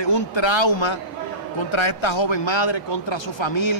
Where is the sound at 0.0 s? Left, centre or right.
Left.